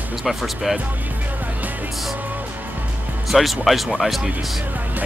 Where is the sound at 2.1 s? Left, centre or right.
Right.